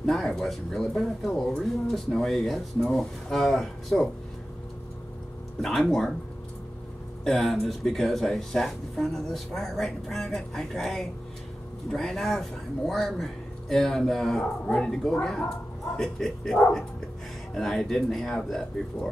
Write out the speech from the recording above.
No, I wasn't really, but I fell over. You know, it's snowy, you got snow. So now I'm warm, and it's because I sat in front of this fire, right in front of it. I dry enough. I'm warm and ready to go again. And I didn't have that before.